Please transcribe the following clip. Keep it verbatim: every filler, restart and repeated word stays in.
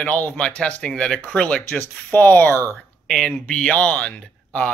In all of my testing that acrylic just far and beyond uh,